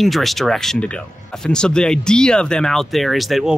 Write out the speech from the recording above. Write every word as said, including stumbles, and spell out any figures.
Dangerous direction to go. And so the idea of them out there is that, well,